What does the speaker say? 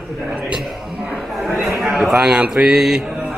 Kita ngantri.